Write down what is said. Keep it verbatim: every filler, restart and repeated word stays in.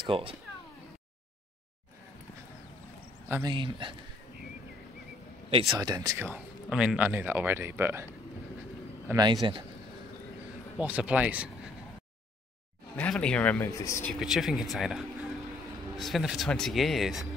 Court. I mean, it's identical. I mean, I knew that already, but amazing. What a place. They haven't even removed this stupid shipping container. It's been there for twenty years.